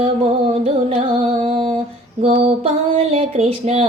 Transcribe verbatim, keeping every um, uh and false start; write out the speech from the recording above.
బోదునా Gopalakrishna.